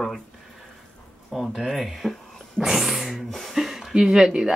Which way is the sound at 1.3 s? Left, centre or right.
Centre.